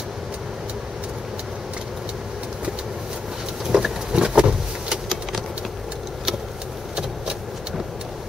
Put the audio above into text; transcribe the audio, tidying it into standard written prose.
(no speech)